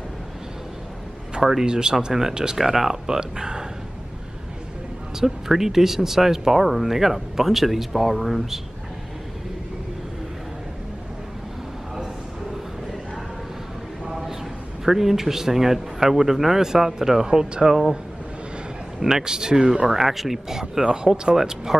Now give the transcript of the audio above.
Parties or something that just got out, but it's a pretty decent sized ballroom. They got a bunch of these ballrooms. Pretty interesting. I would have never thought that a hotel next to, or actually a hotel that's part